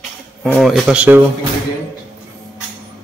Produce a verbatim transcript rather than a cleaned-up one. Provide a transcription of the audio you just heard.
ও, এপাশেও।